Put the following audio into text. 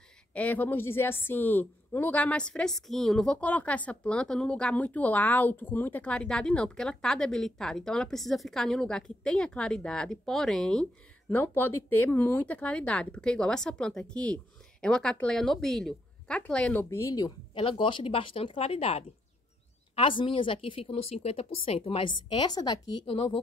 Vamos dizer assim, um lugar mais fresquinho. Não vou colocar essa planta num lugar muito alto, com muita claridade não, porque ela tá debilitada. Então, ela precisa ficar em um lugar que tenha claridade, porém, não pode ter muita claridade. Porque igual essa planta aqui, é uma Cattleya nobilio. Cattleya nobilio, ela gosta de bastante claridade. As minhas aqui ficam no 50%, mas essa daqui eu não vou